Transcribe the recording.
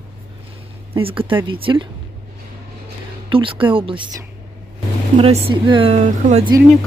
Изготовитель. Тульская область. Холодильник.